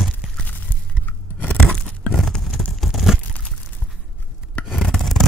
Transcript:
(no speech)